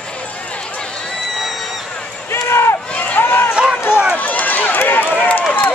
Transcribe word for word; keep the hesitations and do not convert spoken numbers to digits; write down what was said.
Get up! Tackle him!